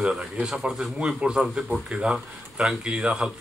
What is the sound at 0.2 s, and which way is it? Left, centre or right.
Speech, centre.